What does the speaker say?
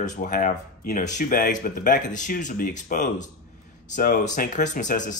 Will have, you know, shoe bags, but the back of the shoes will be exposed. So St. Christmas has this